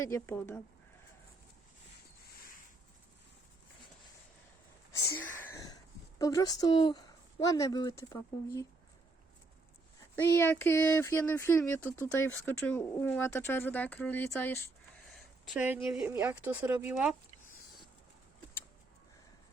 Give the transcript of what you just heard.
Nie podam. Po prostu ładne były te papugi. No i jak w jednym filmie to tutaj wskoczyła ta czarna królica, jeszcze nie wiem, jak to zrobiła.